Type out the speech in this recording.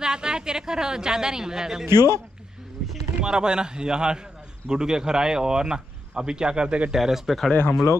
आता है तेरे घर, ज्यादा नहीं मजा आता। क्यों? हमारा भाई ना यहाँ गुड्डू के घर आए और ना अभी क्या करते हैं कि टेरेस पे खड़े हम लोग।